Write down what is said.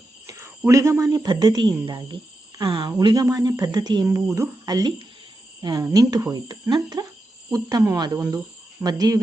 ಊಳಿಗಮಾನ್ಯ ಪದ್ಧತಿಯಿಂದಾಗಿ ಊಳಿಗಮಾನ್ಯ ಪದ್ಧತಿ ಎಂಬುದು ಅಲ್ಲಿ ನಿಂತು ಹೋಯಿತು. ನಂತರ ಉತ್ತಮವಾದ ಒಂದು ಮಧ್ಯಯುಗ.